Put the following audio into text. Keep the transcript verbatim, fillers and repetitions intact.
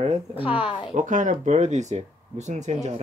Kite. What kind of bird is it? 무슨 새인지 알아?